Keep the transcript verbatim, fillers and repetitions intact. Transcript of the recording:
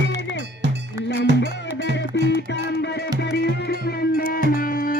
Lambodar पीतांबर परिवर वंदना.